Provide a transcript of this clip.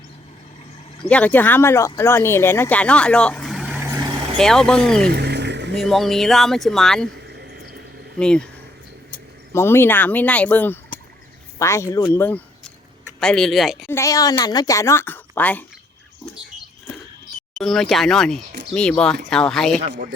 ยายก็จะหามาเลาะ เลาะนี่แหละเนาะจ้าเนาะ เลาะแถวเบิ่งนี่ มีหม่องนี้ละมันสิหมาน นี่ หม่องมีน้ำมีในเบิ่ง ไปลุ้นเบิ่ง ไปเรื่อยๆ ได้เอานั่นเนาะจ้าเนาะ ไป เบิ่งเนาะจ้าเนาะ นี่ มีบ่ เสาไห้